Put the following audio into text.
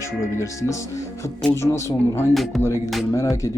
Başvurabilirsiniz. Futbolcu nasıl olur, hangi okullara gidilir merak ediyor.